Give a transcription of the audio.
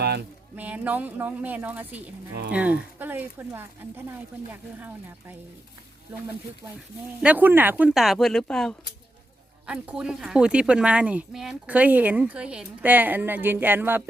าน แม่น้องน้องแม่น้องอาศินะ อ๋อ อ่า ก็เลยเพิ่นว่าอันทนายเพิ่นอยากให้เฮานะไปลงบันทึกไว้แน่ แล้วคุณหนาคุณตาเพิ่นหรือเปล่า อันคุณค่ะ ผู้ที่เพิ่นมานี่ แม่น เคยเห็น เคยเห็นค่ะ แต่อันน่ะยืนยันว่า